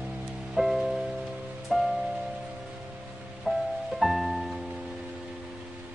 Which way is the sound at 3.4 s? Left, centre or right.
Centre.